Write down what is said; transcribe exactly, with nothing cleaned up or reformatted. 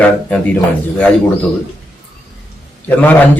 ഞാൻ തീരുമാനിച്ചത്, രാജി കൊടുത്തത്. എന്നാൽ അഞ്ച്.